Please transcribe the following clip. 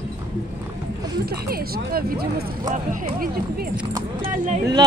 هذا ما تلحيش فيديو مصغر، تلحي فيديو كبير. لا لا. لا.